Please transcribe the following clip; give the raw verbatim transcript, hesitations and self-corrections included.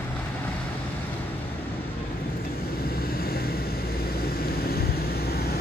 (no speech)